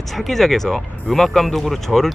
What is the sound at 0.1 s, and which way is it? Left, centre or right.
Speech, centre.